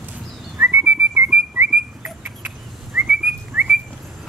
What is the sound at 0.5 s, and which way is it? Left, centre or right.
Whistling, right.